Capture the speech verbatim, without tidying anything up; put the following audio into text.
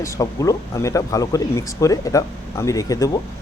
সবগুলো আমি এটা ভালো করে মিক্স করে এটা আমি রেখে দেবো।